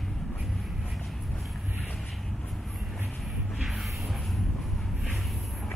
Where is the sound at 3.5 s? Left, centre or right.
Centre.